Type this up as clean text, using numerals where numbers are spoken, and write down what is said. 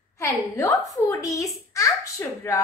Hello foodies, I'm Shubhra.